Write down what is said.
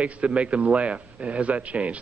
Takes to make them laugh, has that changed?